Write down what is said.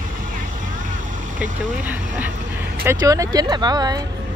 Cây chuối. Cây chuối nó chín rồi Bảo ơi.